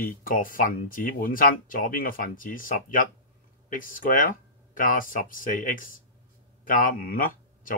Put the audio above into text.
個分子本身，左邊個分子11 x square 加14 x 加5啦，就。